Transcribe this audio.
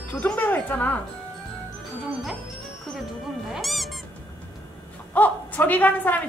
조종배가 있잖아. 조종배? 그게 누군데? 어, 저기 가는 사람이.